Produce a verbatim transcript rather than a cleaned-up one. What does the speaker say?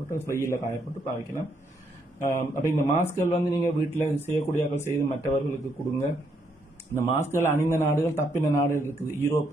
வெயிலில் காயப்பட்டு பாவிக்கலாம். அப்போ இந்த மாஸ்க்கள் வந்து நீங்கள் வீட்டில் செய்யக்கூடியாக்கள் செய்து மற்றவர்களுக்கு கொடுங்க. இந்த மாஸ்க்கள் அணிந்த நாடுகள் தப்பின நாடுகள் இருக்குது. யூரோப்.